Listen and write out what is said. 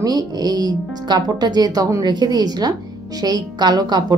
আমি এই কাপড়টা যে তখন রেখে দিয়েছিলাম সেই কালো কাপড়।